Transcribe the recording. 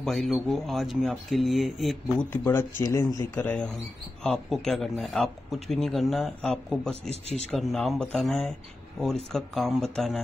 भाई लोगों, आज मैं आपके लिए एक बहुत ही बड़ा चैलेंज लेकर आया हूँ। आपको क्या करना है, आपको कुछ भी नहीं करना है, आपको बस इस चीज़ का नाम बताना है और इसका काम बताना है।